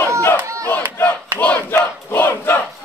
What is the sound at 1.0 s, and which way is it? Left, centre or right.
Battle cry, left.